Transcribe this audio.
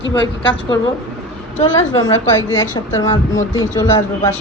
কীভাবে কি কাজ করব। চলে আসবো আমরা কয়েকদিন, এক সপ্তাহের মধ্যেই চলে আসবো বাসায়।